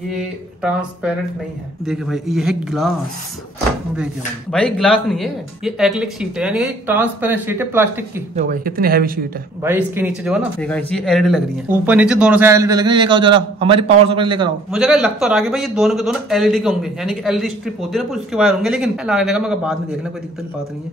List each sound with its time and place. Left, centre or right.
0.6 s speech: centre
3.9 s speech: centre
8.4 s speech: right
9.6 s a man's voice: centre
14.7 s speech: centre